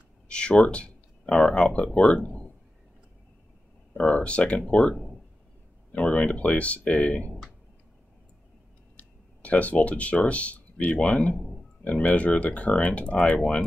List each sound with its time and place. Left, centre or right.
0.3 s speech: centre
4.0 s speech: centre
8.9 s a sound: left
11.0 s speech: left